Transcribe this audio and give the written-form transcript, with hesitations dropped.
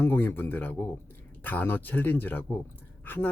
상공인 분들하고 단어 챌린지라고 하나.